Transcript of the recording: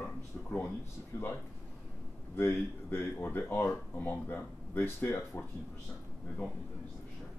The cronies, if you like, they are among them, they stay at 14%. They don't increase their share.